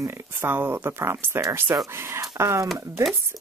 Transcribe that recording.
Follow the prompts there. So this